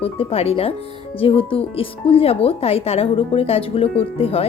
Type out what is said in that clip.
করতে পারি না, যেহেতু স্কুল যাব তাই তাড়াহুড়ো করে কাজগুলো করতে হয়।